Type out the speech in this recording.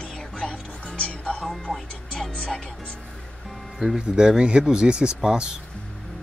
The aircraft will go to the home point in 10 seconds. Eles devem reduzir esse espaço.